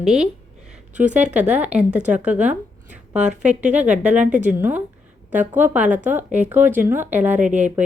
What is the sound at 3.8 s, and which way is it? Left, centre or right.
Speech, centre.